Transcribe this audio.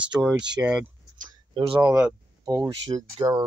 Storage shed. There's all that bullshit garbage.